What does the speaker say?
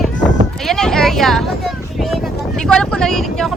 Ayan ang area. Hindi ko alam kung narinig niyo ako.